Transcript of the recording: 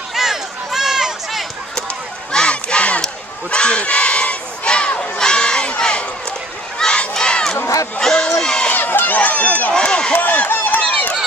Come on, come on. Let's get it. Come on, Portland. Come on, Portland.